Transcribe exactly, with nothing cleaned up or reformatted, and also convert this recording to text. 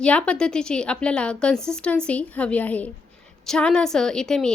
या पद्धतीची आपल्याला कन्सिस्टन्सी हवी आहे. छान असं इथे मी.